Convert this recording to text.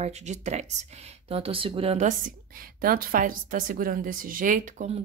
Parte de trás. Então, eu tô segurando assim. Tanto faz você tá segurando desse jeito como